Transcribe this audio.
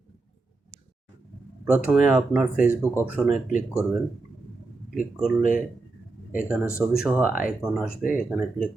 প্রথমে আপনার ফেসবুক অপশনে ক্লিক করবেন। ক্লিক করলে এখানে ছবিসহ আইকন আসবে, এখানে ক্লিক।